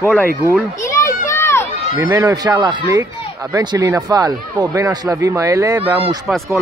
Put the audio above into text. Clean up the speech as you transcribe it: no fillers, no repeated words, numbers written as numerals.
כל העיגול, ממנו אפשר להחליק. הבן שלי נפל פה בין השלבים האלה והיה מאושפז כל